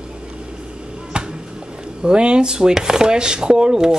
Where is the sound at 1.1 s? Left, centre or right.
Right.